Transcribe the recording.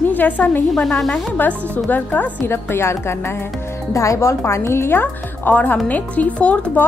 जैसा नहीं बनाना है, बस शुगर का सिरप तैयार करना है। 2.5 बॉल पानी लिया और हमने 3/4 बॉल।